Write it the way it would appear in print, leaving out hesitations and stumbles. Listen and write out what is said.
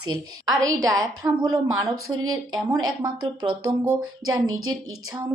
আর এই ডায়াফ্রাম হলো মানব শরীরের এমন একমাত্র প্রত্যঙ্গ যা নিজের ইচ্ছা।